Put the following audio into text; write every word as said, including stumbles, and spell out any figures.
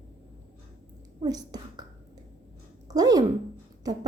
Ось так. Клеєм. Тепер.